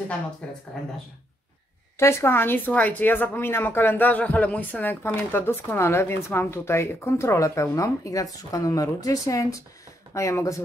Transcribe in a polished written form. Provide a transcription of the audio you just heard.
Uciekamy otwierać kalendarze. Cześć kochani, słuchajcie, ja zapominam o kalendarzach, ale mój synek pamięta doskonale, więc mam tutaj kontrolę pełną. Ignacy szuka numeru 10, a ja mogę sobie